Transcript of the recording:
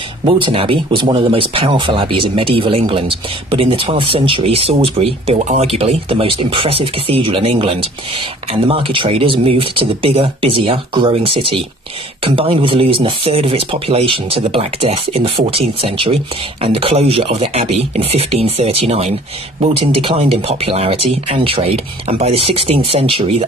Wilton Abbey was one of the most powerful abbeys in medieval England, but in the 12th century Salisbury built arguably the most impressive cathedral in England, and the market traders moved to the bigger, busier, growing city. Combined with losing a third of its population to the Black Death in the 14th century and the closure of the abbey in 1539, Wilton declined in popularity and trade, and by the 16th century the